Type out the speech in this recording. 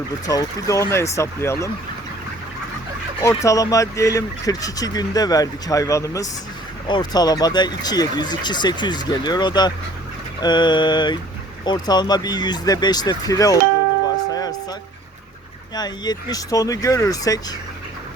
Bu tavuk? Bir de onu hesaplayalım. Ortalama diyelim 42 günde verdik hayvanımız. Ortalamada 2700-2800 geliyor. O da ortalama bir %5'le fire olduğunu varsayarsak, yani 70 tonu görürsek.